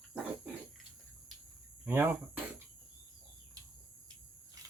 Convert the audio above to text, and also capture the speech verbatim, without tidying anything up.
ยัง